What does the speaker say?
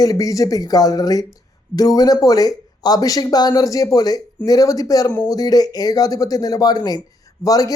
BJPക്ക് കാലിടറി. ധ്രുവിനെ പോലെ, അഭിഷേക് ബാനർജിയെ പോലെ നിരവധി പേർ മോദിയുടെ ഏകാധിപത്യ നിലപാടിനെയും വർഗീയ